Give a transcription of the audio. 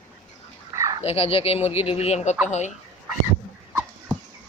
দেখা যাক এই মুরগিটির ওজন কত হয়।